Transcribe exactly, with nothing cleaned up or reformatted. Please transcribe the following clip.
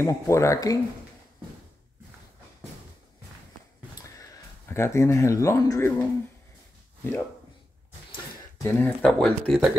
Por aquí. Acá tienes el laundry room. Yep. Tienes esta puertita que